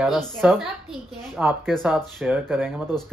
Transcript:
सब ठीक है, आपके साथ शेयर करेंगे, मतलब।